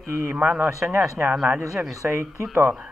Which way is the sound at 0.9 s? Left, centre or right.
Right.